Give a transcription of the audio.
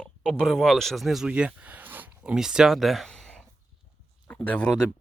Обривали, ще знизу є місця, де вроде.